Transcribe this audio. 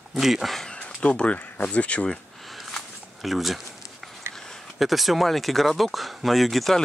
И добрые, отзывчивые люди. Это все маленький городок на юге Италии.